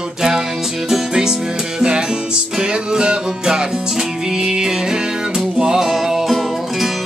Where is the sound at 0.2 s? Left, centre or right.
Centre.